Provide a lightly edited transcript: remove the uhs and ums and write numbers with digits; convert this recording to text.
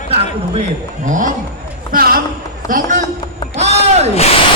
จากอุดมเวชพร้อม 3 2 1 ไป